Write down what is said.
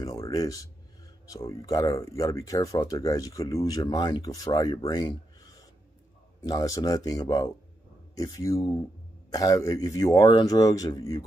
Know what it is. So you gotta be careful out there, guys. You could lose your mind. You could fry your brain. Now that's another thing about if you are on drugs, if you